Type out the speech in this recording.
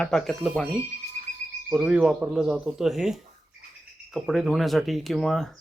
टाक्यातलं पाणी पूर्वी वापरलं जात होतं हे कपडे धुण्यासाठी किंवा.